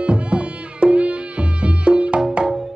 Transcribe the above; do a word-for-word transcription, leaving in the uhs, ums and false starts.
(no speech)